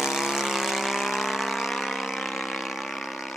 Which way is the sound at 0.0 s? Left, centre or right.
Centre.